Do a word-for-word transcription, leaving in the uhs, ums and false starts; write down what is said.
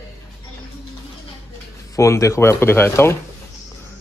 Phone देखो, मैं आपको दिखा देता हूँ।